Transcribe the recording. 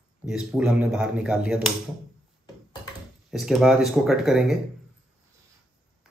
ये स्पूल हमने बाहर निकाल लिया दोस्तों। इसके बाद इसको कट करेंगे।